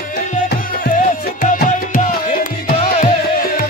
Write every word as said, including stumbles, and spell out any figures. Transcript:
दिल गुलरेज़ तमन्ना निगाहे।